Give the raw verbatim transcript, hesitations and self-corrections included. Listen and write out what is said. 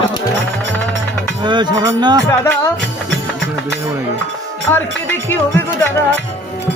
দাদা, আর কেঁদে কি হবে গো দাদা?